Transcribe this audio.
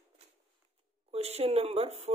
Question number